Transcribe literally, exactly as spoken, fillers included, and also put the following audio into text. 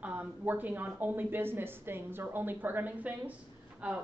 um, working on only business things or only programming things. Uh,